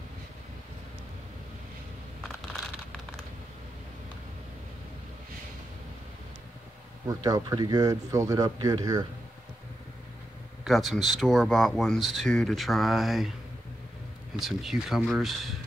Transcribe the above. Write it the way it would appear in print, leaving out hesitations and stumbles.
Worked out pretty good, filled it up good here. Got some store-bought ones too to try, and some cucumbers.